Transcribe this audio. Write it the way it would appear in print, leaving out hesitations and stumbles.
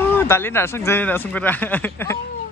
Dal·e na·song jani na·songkora.